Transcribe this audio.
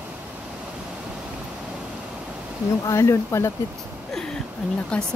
Yung alon palapit. Ang lakas.